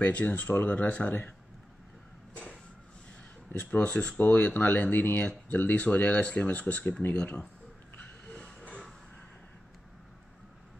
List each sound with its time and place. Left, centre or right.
0.0 s speech: left
3.8 s speech: left
4.2 s speech: left
8.3 s train: centre